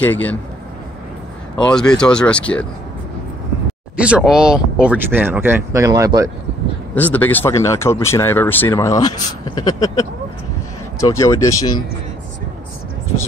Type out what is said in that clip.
Again. I'll always be a Toys R Us kid. These are all over Japan, okay? Not gonna lie, but this is the biggest fucking Coke machine I have ever seen in my life. Tokyo edition. This